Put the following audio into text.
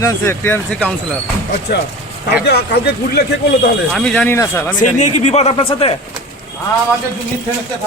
TMC councillor. আচ্ছা, কালকে কালকে ঘুরলে কে করলো তাহলে? আমি জানি না স্যার, আমি সেই নিয়ে কি বিবাদ আপনার সাথে? আমাকে মিথ্যে মিথ্যে।